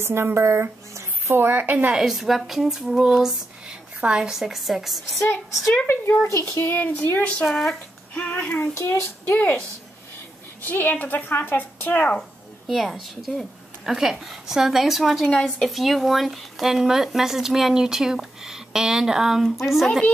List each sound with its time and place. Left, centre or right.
0.0 s speech: right
1.3 s a woman's voice: right
2.0 s speech: centre
3.6 s a woman's voice: centre
6.2 s child singing: left
6.7 s speech: left
7.4 s speech: centre
8.1 s speech: left
8.7 s child singing: left
10.6 s speech: left
12.2 s a woman's voice: centre
15.2 s speech: centre
15.7 s speech: centre
19.4 s speech: centre